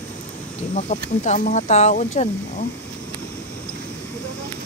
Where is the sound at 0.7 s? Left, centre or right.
Left.